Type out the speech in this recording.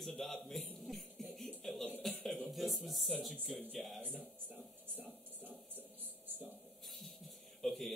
Adopt me. I love that. I love This was such a good gag. Stop, stop, stop, stop, stop, stop it. Okay.